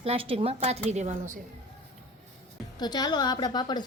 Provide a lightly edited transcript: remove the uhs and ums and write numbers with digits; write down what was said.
પ્લાસ્ટિકમાં પાથરી દેવાનો છે. તો ચાલો, આપણા પાપડ.